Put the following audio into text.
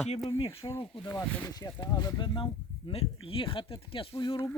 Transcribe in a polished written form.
Я би міг щороку давати лишити, але би нам не їхати таке свою роботу.